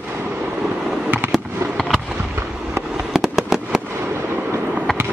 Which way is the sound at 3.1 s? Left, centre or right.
Centre.